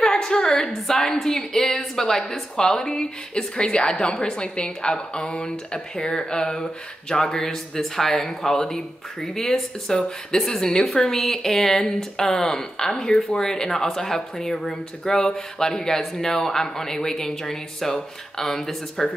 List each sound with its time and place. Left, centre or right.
0.0 s speech: centre